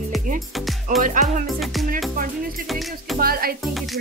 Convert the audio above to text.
लगे हैं और अब हम इसे 2 मिनट्स कॉन्टिन्यूसली करेंगे, उसके बाद I think it will.